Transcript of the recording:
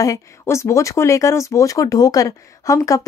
है। उस बोझ को लेकर, उस बोझ को ढोकर हम कब।